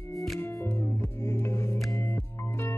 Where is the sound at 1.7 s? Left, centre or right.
Centre.